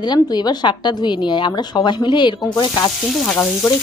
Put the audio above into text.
দিলাম, তুই এবার শাকটা ধুয়ে নিয়ে আয়। আমরা সবাই মিলে এরকম করে কাজ কিন্তু ভাগাভাগি করে।